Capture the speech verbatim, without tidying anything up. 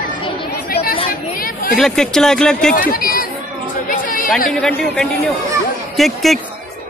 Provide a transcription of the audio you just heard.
एक leg kick चला, एक leg kick. Continue continue continue. Kick kick.